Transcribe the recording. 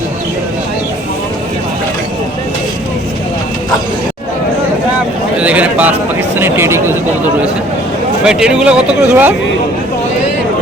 এখানে পাঁচ পাকিস্তানি টেডি কিছু কবুতর রয়েছে। ভাই, টেডিগুলো কত করে জোড়া?